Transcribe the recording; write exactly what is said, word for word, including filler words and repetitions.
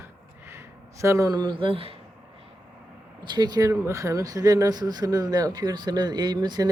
Salonumuzdan çekerim bakalım. Size nasılsınız, ne yapıyorsunuz, iyi misiniz?